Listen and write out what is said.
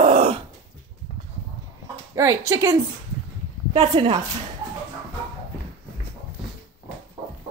All right, chickens, that's enough.